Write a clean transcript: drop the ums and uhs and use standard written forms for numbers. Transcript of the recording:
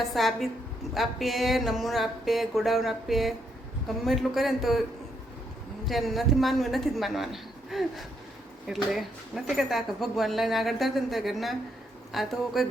સાબિત આપીએ, નમૂના આપીએ, ગોડાઉન આપીએ, ગમે એટલું કરીએ ને તો જેને નથી માનવું એ નથી જ માનવાના. એટલે નથી કહેતા કે ભગવાન લઈને આગળ ધરતે ને તો કે ના, આ તો કંઈક.